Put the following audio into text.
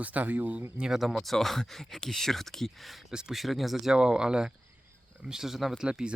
Zostawił nie wiadomo co, jakieś środki bezpośrednio zadziałał, ale myślę, że nawet lepiej.